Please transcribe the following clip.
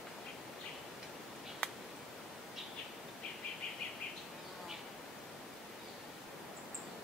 (no speech)